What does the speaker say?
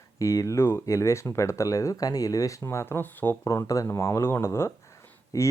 ఈ ఇల్లు ఎలివేషన్ పెడతలేదు, కానీ ఎలివేషన్ మాత్రం సూపర్ ఉంటుందండి, మామూలుగా ఉండదు. ఈ